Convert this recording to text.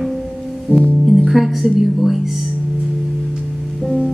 In the cracks of your voice.